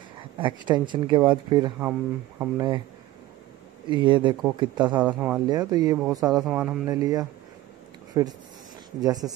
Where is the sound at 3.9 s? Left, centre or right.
Centre.